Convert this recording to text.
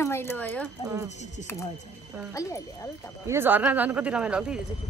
रमाइलो भयो। अलिअलि हल्का भयो। हिजो झरना जानु कति रमाइलो भएको थियो हिजो चाहिँ।